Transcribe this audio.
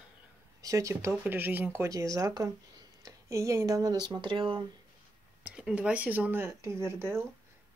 Все тип-топ или Жизнь Коди и Зака. И я недавно досмотрела два сезона Ривердейл.